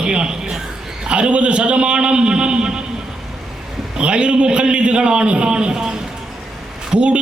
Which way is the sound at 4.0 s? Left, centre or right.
Right.